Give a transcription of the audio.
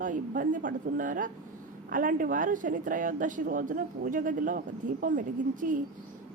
ఇబ్బంది పడుతున్నారా? అలాంటి వారు శని త్రయోదశి రోజున పూజ గదిలో ఒక దీపం వెలిగించి.